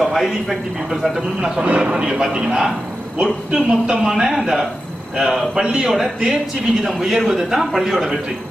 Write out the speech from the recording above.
Highly effective people சட்டம் நான் சொன்னதுக்கு அப்புறம் நீங்க பாத்தீங்கன்னா ஒட்டு மொத்தமான அந்த பள்ளியோட தேர்ச்சி விகிதம் உயர்வது தான் பள்ளியோட வெற்றி.